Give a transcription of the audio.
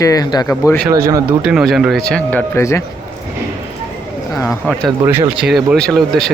ঢাকা বরিশালের জন্য দুটি নৌযান রয়েছে ঘাট প্লেজে, অর্থাৎ বরিশাল ছেড়ে বরিশালের উদ্দেশ্যে।